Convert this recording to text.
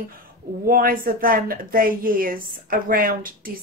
wiser than their years around